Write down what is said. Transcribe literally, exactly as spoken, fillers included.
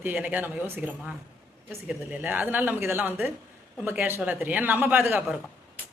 என்னைக்காவது நம்ம யோசிக்கிறோமா? யோசிக்கிறது இல்லைல்ல. அதனால நமக்கு இதெல்லாம் வந்து ரொம்ப கேஷுவலாக தெரியும். ஏன்னா நம்ம பாதுகாப்பாக இருக்கோம்.